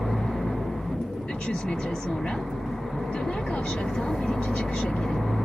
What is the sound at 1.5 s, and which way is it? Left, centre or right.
Speech, centre.